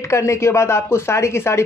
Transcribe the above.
करने के बाद आपको सारी की सारी।